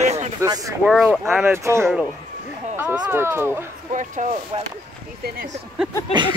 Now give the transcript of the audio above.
The squirrel and a turtle. So Squirtle. Squirtle. Well, he's in it.